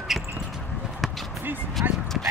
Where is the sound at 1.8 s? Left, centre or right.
Right.